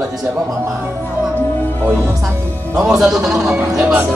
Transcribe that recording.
Siapa? Mama. Mama. Oh iya. Nomor satu. Nomor satu tetap Mama. Hebat.